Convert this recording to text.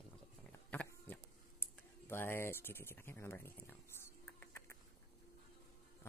Okay, yeah. But I can't remember anything else.